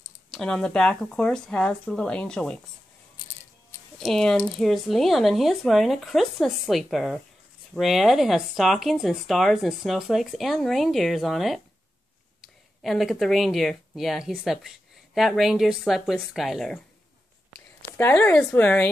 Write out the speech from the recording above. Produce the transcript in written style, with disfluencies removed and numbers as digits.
And on the back, of course, has the little angel wings. And here's Liam, and he is wearing a Christmas sleeper. It's red. It has stockings and stars and snowflakes and reindeers on it. And look at the reindeer. Yeah, he slept. That reindeer slept with Skylar. Skylar is wearing